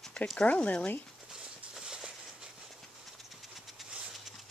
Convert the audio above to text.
Good girl, Lily.